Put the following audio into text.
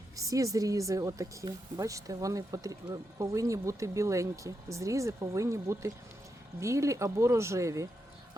Всі зрізи отакі, бачите, вони повинні бути біленькі. Зрізи повинні бути білі або рожеві.